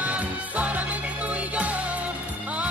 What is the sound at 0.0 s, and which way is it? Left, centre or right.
Music, right.